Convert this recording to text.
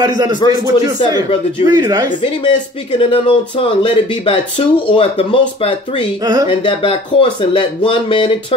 Understand what you're saying. Brother Julius. Read it, Ice. If any man speak in an unknown tongue, let it be by two or at the most by three, and that by course, and let one man interpret.